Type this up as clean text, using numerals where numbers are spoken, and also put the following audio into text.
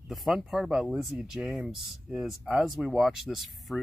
The fun part about Lizzie James is as we watch this fruit